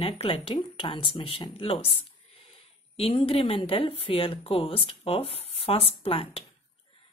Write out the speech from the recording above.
Neglecting transmission loss. Incremental fuel cost of first plant.